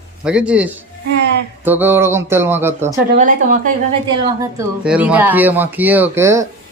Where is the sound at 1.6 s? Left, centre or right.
Centre.